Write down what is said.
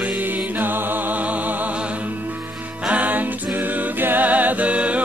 None, and together.